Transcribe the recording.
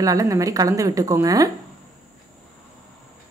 இந்த மாதிரி கலந்து விட்டுக்கோங்க.